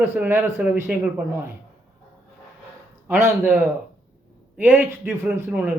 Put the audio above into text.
சில நேரம் சில விஷயங்கள் பண்ணுவாங்க. ஆனால் இந்த ஏஜ் டிஃப்ரென்ஸ்னு ஒன்று.